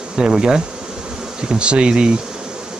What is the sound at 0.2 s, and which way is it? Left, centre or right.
Speech, right.